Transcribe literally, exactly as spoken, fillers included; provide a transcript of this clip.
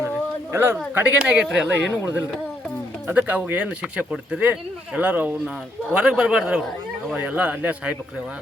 ಎಲ್ಲ ಕಡೆಗೇನೆ ಆಗೈತ್ರಿ, ಎಲ್ಲ ಏನೂ ಉಳ್ದಿಲ್ರಿ. ಅದಕ್ಕೆ ಅವಾಗ ಏನು ಶಿಕ್ಷೆ ಕೊಡ್ತೀರಿ? ಎಲ್ಲರೂ ಅವನ್ನ ಹೊರಗೆ ಬರಬಾರ್ದ್ರಿ ಅವರು. ಅವ ಎಲ್ಲ ಅಲ್ಲೇ ಸಾಯ್ಬೇಕ್ರಿ ಅವ.